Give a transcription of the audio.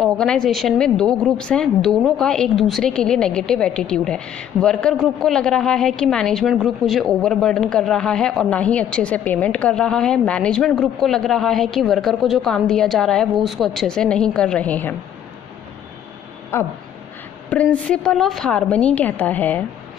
Organisation में दो groups हैं, दोनों का एक दूसरे के लिए नेगेटिव एटीट्यूड है। वर्कर ग्रुप को लग रहा है कि मैनेजमेंट ग्रुप मुझे ओवरबर्डन कर रहा है और ना ही अच्छे से पेमेंट कर रहा है। मैनेजमेंट ग्रुप को लग रहा है कि वर्कर को जो काम दिया जा रहा है वो उसको अच्छे से नहीं कर रहे हैं। अब principle of harmony कहता है।